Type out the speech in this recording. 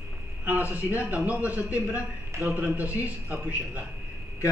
En l'assassinat del 9 de setembre del 36 a Puigcerdà, que